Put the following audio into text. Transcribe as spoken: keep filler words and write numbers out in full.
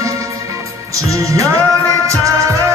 只要你在。